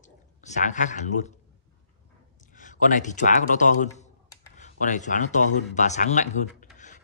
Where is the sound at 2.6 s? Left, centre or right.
Left.